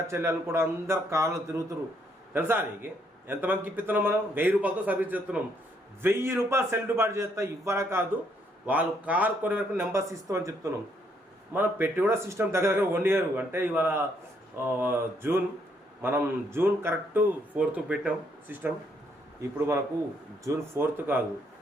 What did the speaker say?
చెల్లెలు కూడా అందరు కార్లు తిరుగుతురు తెలుసా నీకు? ఎంతమందికి ఇప్పిస్తున్నాం మనం? 1000 రూపాయలతో సర్వీస్ చేస్తున్నాం. 1000 రూపాయలు సెల్ఫ్ డిపాజిట్ చేస్తా ఇవ్వాలా కాదు, వాళ్ళు కారు కొనే వరకు నెంబర్స్ ఇస్తామని చెప్తున్నాం. మనం పెట్టి కూడా సిస్టమ్ దగ్గర దగ్గర 1 ఇయర్ అంటే ఇవాళ జూన్, మనం June correct 4th పెట్టాం సిస్టమ్. ఇప్పుడు మనకు జూన్ 4th కాదు.